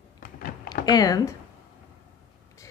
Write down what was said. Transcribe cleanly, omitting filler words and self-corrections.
And